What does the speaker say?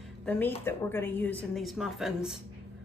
The meat that we're going to use in these muffins.